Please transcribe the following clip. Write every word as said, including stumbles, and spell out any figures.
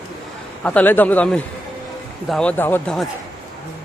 आता लय दमलो आम्ही धावत धावत धावत.